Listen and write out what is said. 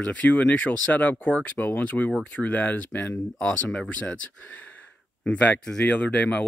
There's a few initial setup quirks, but once we worked through that, it's been awesome ever since. In fact, the other day, my